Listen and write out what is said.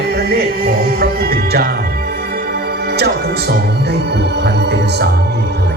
พระเนตรของพระผู้เป็นเจ้า เจ้าทั้งสองได้ผูกพันเป็นสามีภรร